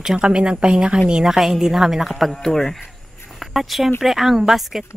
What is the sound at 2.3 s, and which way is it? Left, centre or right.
Speech, centre.